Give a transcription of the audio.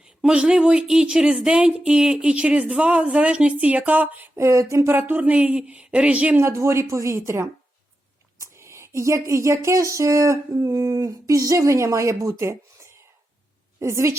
Можливо, і через день, і через два, в залежності, яка температурний режим на дворі повітря. Яке ж підживлення має бути?